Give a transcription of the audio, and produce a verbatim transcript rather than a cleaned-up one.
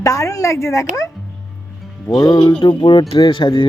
দারুণ লাগছে দেখো। বড় উল্টো পুরো ট্রে সাজিয়ে।